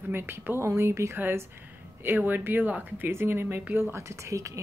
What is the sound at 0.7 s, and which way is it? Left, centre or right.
Speech, right.